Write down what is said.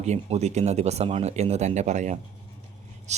ഉദിക്കുന്ന ദിവസമാണ് എന്ന് തന്നെ പറയാം.